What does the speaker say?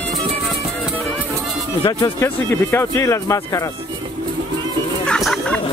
Muchachos, ¿qué significado tienen las máscaras?